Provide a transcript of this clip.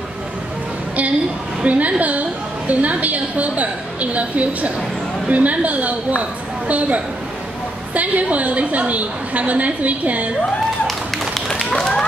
And remember, do not be a phubber in the future. Remember the word, phubber. Thank you for your listening. Have a nice weekend.